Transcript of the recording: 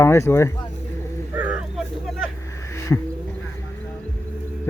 างได้สวย